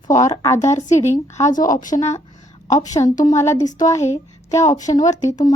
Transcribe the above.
For Aadhaar seeding हा जो option तुम्हाला दिसतो आहे, त्या ऑप्शनवरती तुम्हाला.